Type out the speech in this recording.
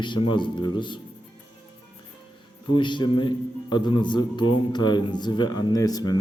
İşlemi hazırlıyoruz. Bu işlemi adınızı, doğum tarihinizi ve anne isminizi.